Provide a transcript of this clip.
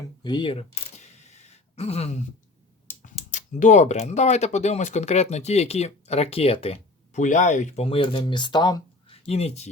Вірим. Добре, ну давайте подивимось конкретно ті, які ракети пуляють по мирним містам і не.